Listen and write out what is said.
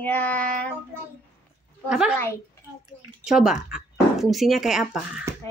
Apa? Coba, fungsinya kayak apa?